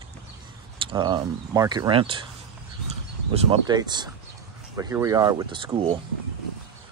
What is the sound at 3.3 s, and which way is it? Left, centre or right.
Speech, centre.